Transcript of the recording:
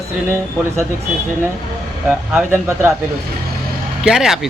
શ્રીને, પોલીસ અધિક્ષકશ્રીને આવેદનપત્ર આપેલું છે. ક્યારે આપી?